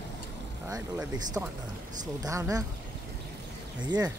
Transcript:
All right, look like they starting to slow down now. But yeah,